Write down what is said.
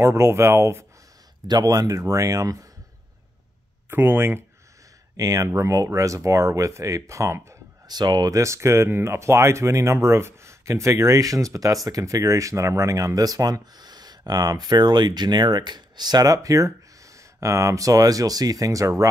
Orbital valve, double-ended ram, cooling, and remote reservoir with a pump. So this could apply to any number of configurations, but that's the configuration that I'm running on this one. Fairly generic setup here. So as you'll see, things are rough.